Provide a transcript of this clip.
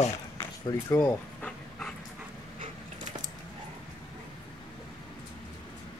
Pretty cool.